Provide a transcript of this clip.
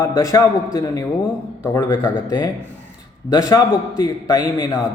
ದಶಾಭುಕ್ತಿನೂ ನೀವು ತಗೊಳ್ಬೇಕಾಗತ್ತೆ. ದಶಾಭುಕ್ತಿ ಟೈಮ್ ಏನಾದರೂ.